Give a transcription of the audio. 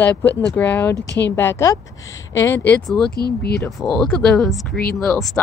I put in the ground came back up, and it's looking beautiful. Look at those green little stalks.